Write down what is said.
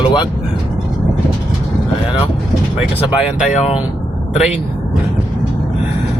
Luwag. Ayan o, may kasabayan tayong train.